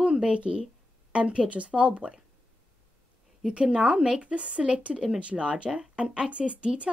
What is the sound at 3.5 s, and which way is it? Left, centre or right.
Speech, right.